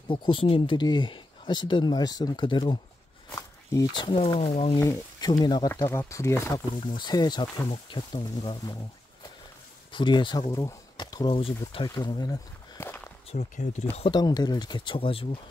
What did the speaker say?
뭐 고수님들이 하시던 말씀 그대로 이 처녀왕이 교미 나갔다가 불의의 사고로 뭐 새에 잡혀 먹혔던가 뭐 불의의 사고로 돌아오지 못할 경우에는 저렇게 애들이 허당대를 이렇게 쳐가지고.